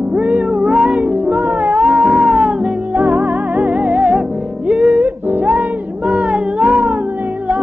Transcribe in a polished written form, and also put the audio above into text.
Rearranged my only life. You changed my lonely life.